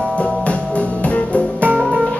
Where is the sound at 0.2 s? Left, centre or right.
Left.